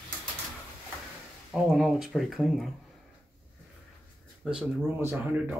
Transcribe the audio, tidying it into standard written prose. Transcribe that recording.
All in all, looks pretty clean though. Listen, the room was $100.